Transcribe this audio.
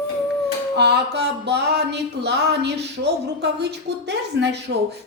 А кабан і клан ішов, рукавичку теж знайшов.